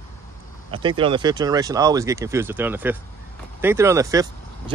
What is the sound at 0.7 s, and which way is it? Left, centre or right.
Speech, centre.